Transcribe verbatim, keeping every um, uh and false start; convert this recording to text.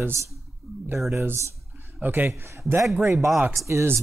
There it is. Okay, that gray box is